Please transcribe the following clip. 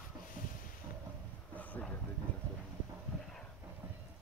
Sing gak jadi.